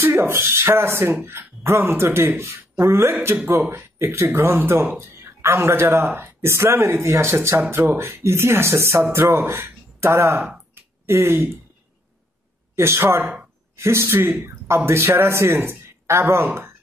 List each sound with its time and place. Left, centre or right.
0.0 s speech: right
10.7 s a sound: right
12.7 s speech: right
13.2 s a woman's voice: centre
13.7 s a man's voice: right